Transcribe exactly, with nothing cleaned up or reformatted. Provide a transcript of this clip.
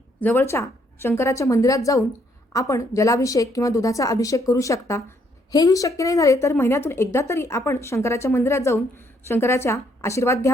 जवळच्या शंकराच्या मंदिरात जाऊन आपण जलाभिषेक किंवा दुधाचा अभिषेक करू शकता. हेही शक्य नाही झाले तर महिन्यातून एकदा तरी आपण शंकराच्या मंदिरात जाऊन शंकराचा आशीर्वाद घ्या.